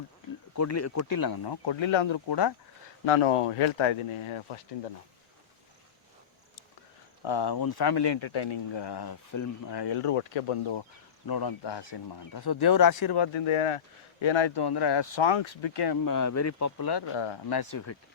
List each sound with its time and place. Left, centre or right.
0.5 s speech: left
3.1 s speech: left
7.2 s speech: left
11.3 s speech: left